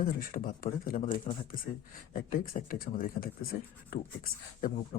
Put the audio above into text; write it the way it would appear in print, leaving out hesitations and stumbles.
তাহলে সেটা বাদ পড়ে। তাহলে আমাদের এখানে থাকতেছে একটা এক্স, একটা এক্স, আমাদের এখানে থাকতেছে টু এক্স এবং উপরে।